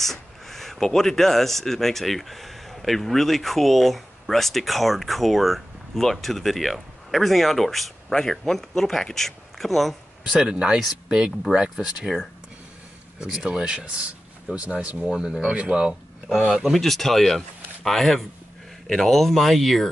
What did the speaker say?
But what it does is it makes a really cool, rustic, hardcore look to the video. Everything outdoors, right here, one little package. Come along. Just had a nice big breakfast here. It was delicious. It was nice and warm in there as well. Let me just tell you, I have, in all of my years,